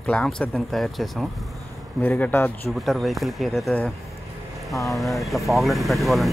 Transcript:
Clamps అయితే దీన్ని తయారు చేసాము. మీరు గట్రా జూపిటర్ వెహికల్కి ఏదైతే ఇట్లా ఫాగ్ లైట్లు పెట్టుకోవాలంటే.